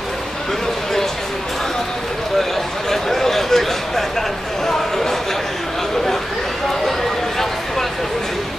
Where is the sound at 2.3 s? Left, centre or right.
Centre.